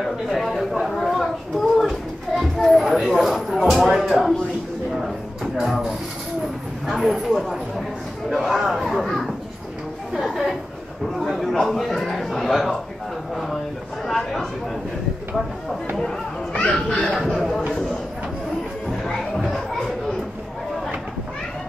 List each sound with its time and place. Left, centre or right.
0.0 s a sound: centre
6.9 s a man's voice: centre
14.0 s a man's voice: centre
16.0 s chatter: centre
17.3 s speech: centre
18.9 s music: centre